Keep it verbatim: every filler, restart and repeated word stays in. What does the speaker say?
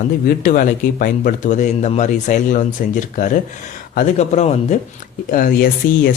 வந்து வீட்டு வேலைக்கு பயன்படுத்துவது, இந்த மாதிரி செயல்களை வந்து செஞ்சுருக்காரு. அதுக்கப்புறம் வந்து எஸ்சி.